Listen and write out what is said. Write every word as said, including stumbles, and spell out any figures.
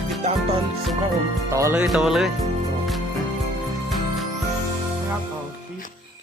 ติดตามตอนสุกครับผม ต่อเลยต่อเลย ครับ